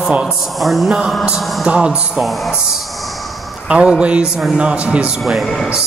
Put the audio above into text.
Thoughts are not God's thoughts. Our ways are not his ways.